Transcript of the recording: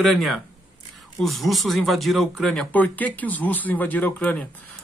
Ucrânia. Os russos invadiram a Ucrânia. Por que que os russos invadiram a Ucrânia?